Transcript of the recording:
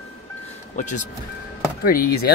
which is pretty easy.